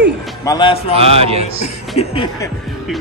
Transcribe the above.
My last round. Yes.